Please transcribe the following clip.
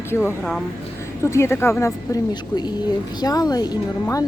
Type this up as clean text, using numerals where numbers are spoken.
Кілограм. Тут є така вона в переміжку і в'яла, і нормальна.